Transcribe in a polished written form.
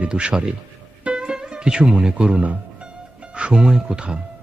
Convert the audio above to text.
মৃদুস্বরে, কিছু মনে করো না, সময় কোথা?